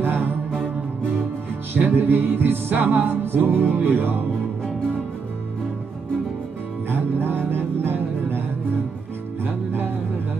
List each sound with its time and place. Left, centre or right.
0.0 s music: right
1.7 s music: right
6.9 s music: right
9.4 s music: right